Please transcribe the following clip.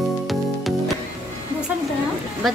डोसा मिलता है यहाँ?